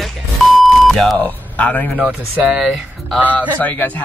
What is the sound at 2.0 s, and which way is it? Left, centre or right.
Speech, right.